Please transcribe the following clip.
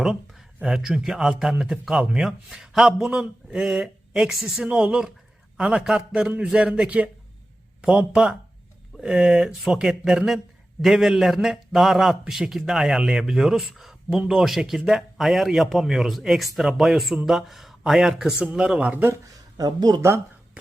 Çünkü alternatif kalmıyor. Ha, bunun eksisi ne olur? Anakartların üzerindeki pompa soketlerinin devirlerini daha rahat bir şekilde ayarlayabiliyoruz. Bunda o şekilde ayar yapamıyoruz. Ekstra BIOS'unda ayar kısımları vardır. Buradan.